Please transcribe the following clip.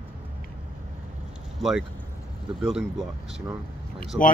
Like the building blocks, you know? Like